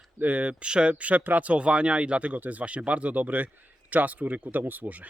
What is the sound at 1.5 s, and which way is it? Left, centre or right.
Speech, right.